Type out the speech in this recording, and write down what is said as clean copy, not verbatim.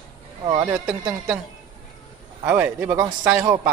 哦，啊你转转转，啊喂，你无讲驶好。